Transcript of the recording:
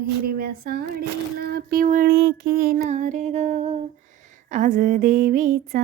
हिरव्या साडीला पिवळी किनार ग, आज देवीचा.